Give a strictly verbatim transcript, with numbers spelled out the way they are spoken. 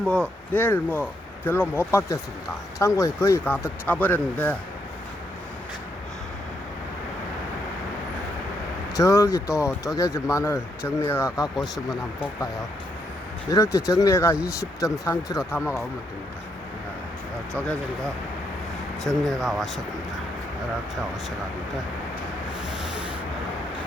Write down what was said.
뭐 내일 뭐 별로 못 받겠습니다. 창고에 거의 가득 차버렸는데 저기 또 쪼개진 마늘 정리가 갖고 오시면 한번 볼까요? 이렇게 정리가 이십 점 삼 킬로그램 담아가 오면 됩니다. 예, 쪼개진 거 정리가 와셨습니다. 이렇게 오셔가는데.